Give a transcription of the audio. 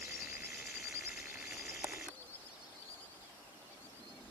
(no speech)